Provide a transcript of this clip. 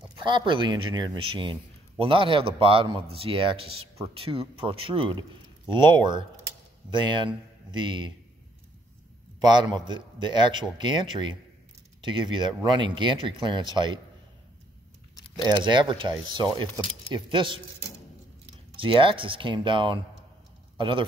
A properly engineered machine will not have the bottom of the Z-axis protrude lower than the bottom of the actual gantry to give you that running gantry clearance height as advertised. So if this Z-axis came down another